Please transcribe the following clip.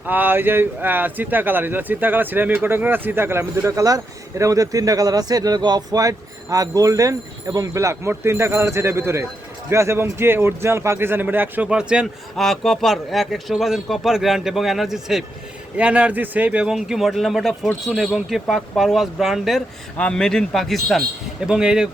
এই যে চিতা কালার, এটা চিতা colour, ceramic coating করা চিতা কালার, দুটো কালার। এটার মধ্যে তিনটা কালার আছে। এটা হলো off white, golden এবং ব্ল্যাক, মোট তিনটা কালার আছে এটার ভিতরে ভিউয়ার্স। এবং কি অরিজিনাল পাকিস্তানি, মানে 100% copper, 100% copper guarantee এবং এনার্জি সেভ এবং কি মডেল নাম্বারটা ফরচুন এবং কি পাক পারওয়াজ ব্র্যান্ডের, মেড ইন পাকিস্তান। এবং এই।